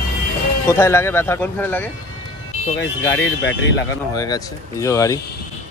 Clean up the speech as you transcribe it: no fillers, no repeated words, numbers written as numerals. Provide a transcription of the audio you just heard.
কোথায় লাগে ব্যথা, কোনখানে লাগে? তো গাইস গাড়ির ব্যাটারি লাগানো হয়ে গেছে, এই যে গাড়ি।